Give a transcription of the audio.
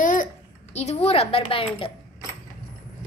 இதுவும் rubber pant.